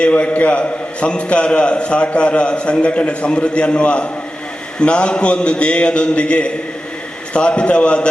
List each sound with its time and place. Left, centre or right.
0.0 s a man's voice: left